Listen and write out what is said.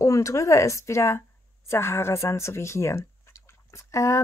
Oben drüber ist wieder Sahara-Sand, so wie hier.